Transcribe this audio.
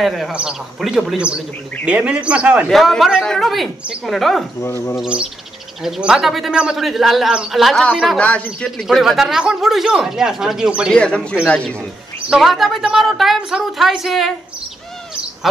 અરે હા હા હા, ભૂલી ગયો, ભૂલી ગયો, ભૂલી ગયો, ભૂલી ગયો. 2 મિનિટમાં ખાવાની. તો બરો, એક મિનિટ હો ભાઈ, એક મિનિટ હો. બરોબર. હા તો ભાઈ, તમે આમાં થોડી લાલ લાલ ચટણી નાખો. નાખીને કેટલી? થોડી વધારે નાખો ને, થોડું શું? એટલે આ સાંજી પડી. બે ચમચીઓ નાખી છે. તો વાતા ભાઈ, તમારો ટાઈમ શરૂ થાય છે.